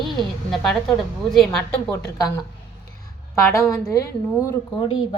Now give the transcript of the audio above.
இந்த படத்தோட பூஜையை மட்டும் போட்டிருக்காங்க. படம் வந்து 100 கோடி.